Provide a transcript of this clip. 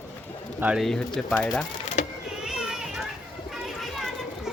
আর এই হচ্ছে পায়রা।